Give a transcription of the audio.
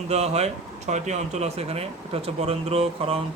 দেওয়া হয়। 6টি অঞ্চল আছে এখানে, একটা হচ্ছে বরেন্দ্র, খরা।